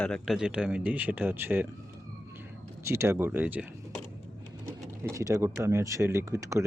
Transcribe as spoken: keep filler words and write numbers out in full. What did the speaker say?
আর একটা যেটা আমি দিই সেটা হচ্ছে চিটাগুড়। এই যে এই চিটাগুড়টা আমি হচ্ছে লিকুইড করে।